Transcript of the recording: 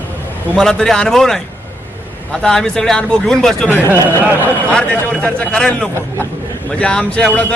तुम्हाला तरी अनुभव नाही, आता आम्ही सगळे अनुभव घेऊन बसलेलो आहे, फार त्याच्यावर चर्चा करायला नको. म्हणजे आमच्या एवढा.